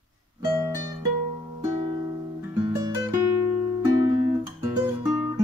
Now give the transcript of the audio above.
(no speech)